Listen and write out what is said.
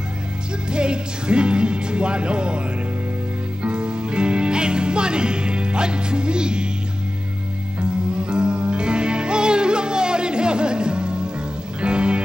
To pay tribute to our Lord and money unto me. Oh Lord in heaven.